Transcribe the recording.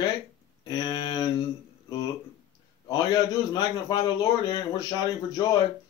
Okay, and all you got to do is magnify the Lord here, and we're shouting for joy.